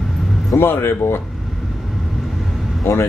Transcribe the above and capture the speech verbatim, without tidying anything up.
Come on there, boy. On that.